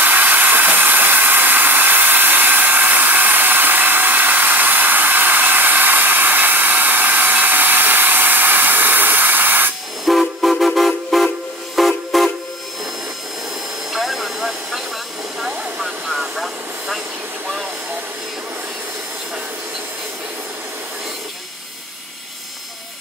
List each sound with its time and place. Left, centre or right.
0.0 s a sound: right
10.0 s train: centre
13.9 s vehicle: centre